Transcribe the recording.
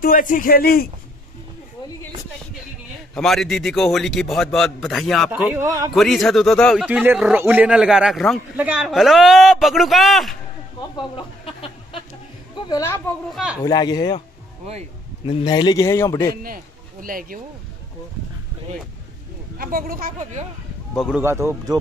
तू अच्छी खेली। हमारी दीदी को होली की बहुत बहुत बधाइयाँ आपको। कोरी छ तो इतले उले न लगा रख रंग। हेलो बगड़ू का को बेला बगड़ू का होला आगे है यो। नहीं लेके है यो बड़े। उले क्यों? अब बगड़ू का को भी बगड़ू का तो जो।